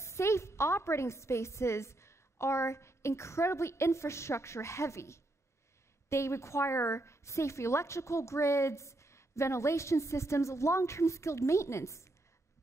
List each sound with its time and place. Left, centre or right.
0.0 s a woman's voice: left